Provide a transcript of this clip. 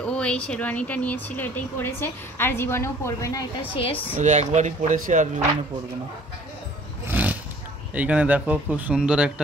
ও এই শেরওয়ানিটা নিয়েছিল, এটাই পরেছে, আর জীবনেও পরবে না, এটা শেষ। একবারই পরেছে, আর জীবনে পরবে না। এইখানে দেখো খুব সুন্দর একটা।